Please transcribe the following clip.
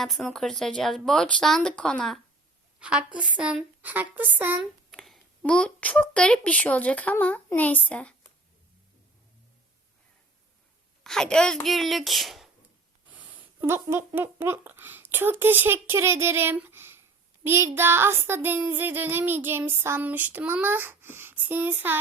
Hayatını kurtaracağız. Borçlandık ona. Haklısın, haklısın. Bu çok garip bir şey olacak ama neyse. Hadi özgürlük. Bu. Çok teşekkür ederim. Bir daha asla denize dönemeyeceğimi sanmıştım ama senin